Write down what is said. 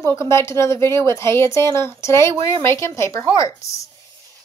Welcome back to another video with Hey It's Anna. Today we are making paper hearts.